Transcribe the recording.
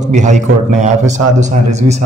भी high court ने हाफिज़ साद हुसैन रिजवी।